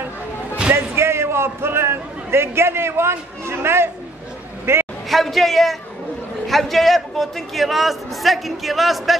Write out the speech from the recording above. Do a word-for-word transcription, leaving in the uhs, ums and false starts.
Lezgehê wan pir in, lê gelê wan ji me bê hewceye hewceye bi gotinkî rast, bi sekinkî rast.